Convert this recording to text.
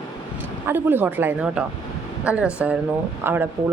അടിപൊളി ഹോട്ടലായിരുന്നു കേട്ടോ. നല്ല രസമായിരുന്നു. അവിടെ പൂൾ.